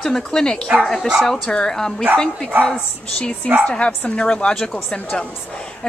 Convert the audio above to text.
In the clinic here at the shelter, we think because she seems to have some neurological symptoms. And